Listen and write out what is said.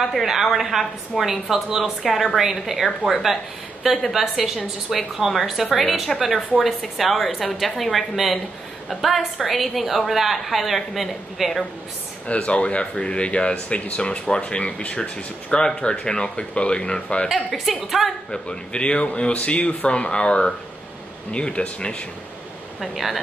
Got there an hour and a half this morning, felt a little scatterbrained at the airport, but I feel like the bus station is just way calmer. So for any trip under 4 to 6 hours, I would definitely recommend a bus. For anything over that, highly recommend VivaAerobus. That is all we have for you today, guys. Thank you so much for watching. Be sure to subscribe to our channel, click the bell so you get notified every single time we upload a new video, and we'll see you from our new destination. Mañana.